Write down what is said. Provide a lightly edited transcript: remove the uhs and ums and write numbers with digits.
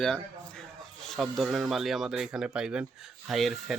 সব ধরনের মালই আমাদের এখানে পাইবেন। হাইয়ের।